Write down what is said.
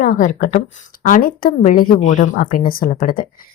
இருக்கட்டும், அனைத்தும் விலகி ஓடும் அப்படின்னு சொல்லப்படுது.